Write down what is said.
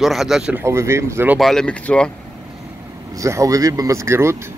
דור חדש של חובבים, זה לא בעלי מקצוע, זה חובבים במסגרות.